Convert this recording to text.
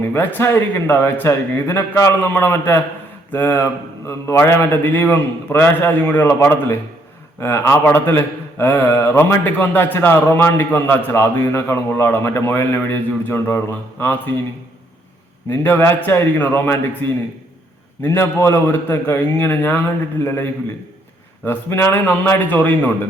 വെച്ചായിരിക്കണ്ട, വെച്ചായിരിക്കും. ഇതിനേക്കാളും നമ്മുടെ മറ്റേ പഴയ മറ്റേ ദിലീപും പ്രകാശ് രാജും കൂടിയുള്ള പടത്തില്, ആ പടത്തില് റൊമാൻറ്റിക് വന്താച്ചടാ, റൊമാൻറ്റിക് വന്താച്ചടാ, അത് ഇതിനേക്കാളും കൊള്ളാടാ. മറ്റേ മൊയലിനെ വെടിവെച്ച് പിടിച്ചോണ്ട് വരണം ആ സീന്. നിന്റെ വാച്ചായിരിക്കണം റൊമാൻറ്റിക് സീന്. നിന്നെ പോലെ ഒരുത്തൊക്കെ ഇങ്ങനെ ഞാൻ കണ്ടിട്ടില്ല ലൈഫിൽ. റസ്മിനാണെങ്കിൽ നന്നായിട്ട് ചൊറിയുന്നുണ്ട്.